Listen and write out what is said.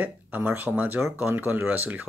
আমাৰ সমাজৰ কণ কণ ল'ৰা ছোৱালী।